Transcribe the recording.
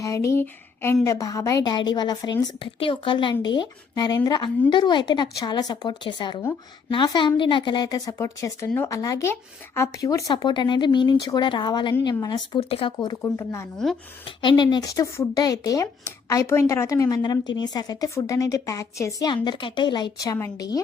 Daddy and బాబాయ్, daddy వాళ్ళ friends ప్రతి ఒక్కళ్ళండి, నరేంద్ర అందరూ అయితే నాకు చాలా సపోర్ట్ చేశారు. నా ఫ్యామిలీ నాకు ఎలా అయితే సపోర్ట్ చేస్తుందో అలాగే ఆ ప్యూర్ సపోర్ట్ అనేది మీ నుంచి కూడా రావాలని నేను మనస్ఫూర్తిగా కోరుకుంటున్నాను. And next food అయితే అయిపోయిన తర్వాత మేమందరం తినేసాకైతే ఫుడ్ అనేది ప్యాక్ చేసి అందరికైతే ఇలా ఇచ్చామండి.